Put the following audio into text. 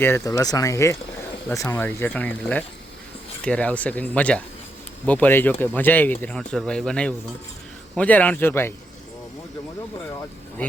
અત્યારે તો લસણ છે, લસણવાળી ચટણી, એટલે અત્યારે આવશે કંઈક મજા. બપોરે જો કે મજા આવી હતી, રણછોડભાઈ બનાવ્યું હતું. હું છે રણછોડભાઈ?